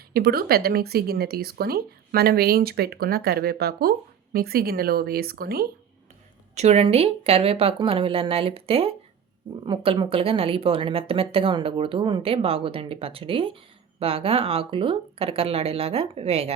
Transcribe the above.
ఇప్పుడు పెద్ద మిక్సీ గిన్నె తీసుకొని మనం వేయించి పెట్టుకున్న కరివేపాకు మిక్సీ గిన్నెలో వేసుకొని చూడండి, కరివేపాకు మనం ఇలా నలిపితే ముక్కలు ముక్కలుగా నలిగిపోవాలండి, మెత్త మెత్తగా ఉండకూడదు, ఉంటే బాగోదండి పచ్చడి. బాగా ఆకులు కరకరలాడేలాగా వేగాలి.